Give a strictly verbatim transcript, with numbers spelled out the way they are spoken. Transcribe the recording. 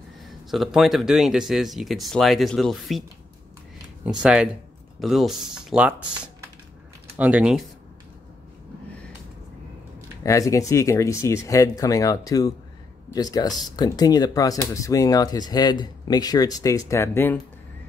So the point of doing this is you could slide his little feet inside the little slots underneath. As you can see, you can already see his head coming out too. Just gotta continue the process of swinging out his head. Make sure it stays tabbed in.